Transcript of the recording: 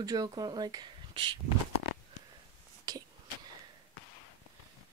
Joke went like, okay.